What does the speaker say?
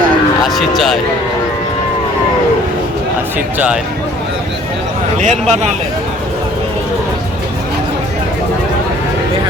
80 চাই, 80 চাই। লেন বানালেন।